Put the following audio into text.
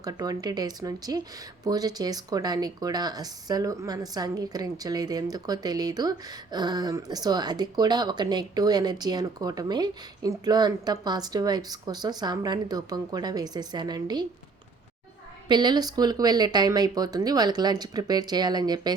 ఒక 20 డేస్ నుంచి పూజ చేసుకోవడానికి కూడా అస్సలు మనసు అంగీకరించలేదు, ఎందుకో తెలీదు. సో అది కూడా ఒక నెగిటివ్ ఎనర్జీ అనుకోవటమే. ఇంట్లో అంతా పాజిటివ్ వైబ్స్ కోసం సాంబ్రాణి ధూపం కూడా వేసేసానండి. పిల్లలు స్కూల్కి వెళ్ళే టైం అయిపోతుంది, వాళ్ళకి లంచ్ ప్రిపేర్ చేయాలని చెప్పేసి.